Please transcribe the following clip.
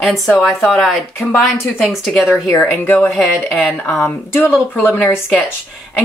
And so I thought I'd combine two things together here and go ahead and do a little preliminary sketch and